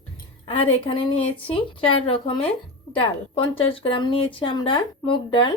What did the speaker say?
আর এখানে নিয়েছি 4 রকমের ডাল। 50 গ্রাম নিয়েছি আমরা মুগ ডাল।